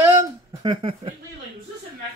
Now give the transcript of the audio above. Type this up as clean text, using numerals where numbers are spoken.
man? Hey, Leland, was this a